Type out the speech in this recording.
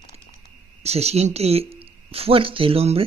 Se siente fuerte el hombre.